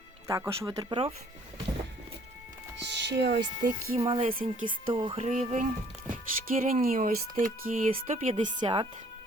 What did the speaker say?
Також waterproof. Ще ось такі малесенькі 100 гривень. Шкіряні ось такі 150.